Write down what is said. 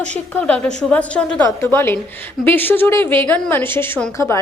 শিক্ষক ডক্টর সুভাষচন্দ্র দত্ত বলেন, বিশ্বজুড়ে ভেগান মানুষের সংখ্যা।